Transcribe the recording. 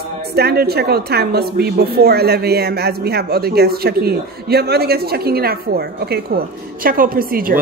Standard checkout time must be before 11 a.m. as we have other guests checking in. You have other guests checking in at 4. Okay, cool. Checkout procedure.